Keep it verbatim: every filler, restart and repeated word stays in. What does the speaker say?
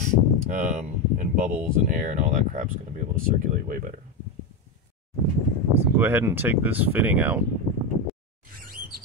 Um, and bubbles and air and all that crap's gonna be able to circulate way better. So go ahead and take this fitting out.